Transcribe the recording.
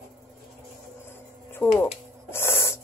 저.